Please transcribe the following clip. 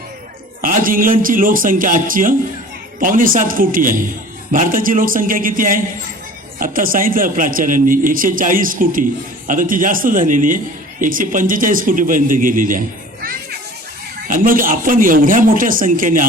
आज इंग्लंडची लोकसंख्या आजची 6.75 कोटी आहे. भारताची लोकसंख्या किती आहे? आत्ता सांगितलं प्राचार्यांनी, 140 कोटी. आता ती जास्त झालेली आहे, 145 कोटीपर्यंत गेलेली आहे. आणि मग आपण एवढ्या मोठ्या संख्येने.